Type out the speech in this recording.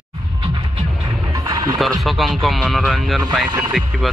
ଦର୍ଶକଙ୍କ ମନୋରଞ୍ଜନ ପାଇଁ ସେଠି ଦେଖିପାରୁ।